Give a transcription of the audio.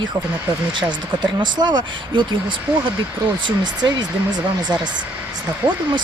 Їхав на певний час до Катеринослава, і от його спогади про цю місцевість, де ми з вами зараз знаходимося.